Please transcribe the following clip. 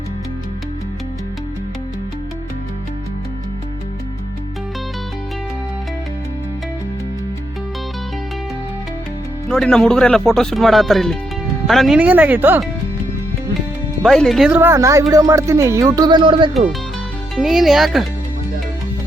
ನೋಡಿ, ನಮ್ಮ ಹುಡುಗರೆಲ್ಲ ಫೋಟೋ ಶೂಟ್ ಮಾಡತ್ತಾರ ಇಲ್ಲಿ. ಅಣ್ಣ, ನಿನಗೇನಾಗೈತೋ? ಬಾ ಇಲ್ಲಿ ನಿಂದ್ರು ಬಾ, ನಾ ವಿಡಿಯೋ ಮಾಡ್ತೀನಿ, ಯೂಟ್ಯೂಬೇ ನೋಡ್ಬೇಕು ನೀನು ಯಾಕೆ?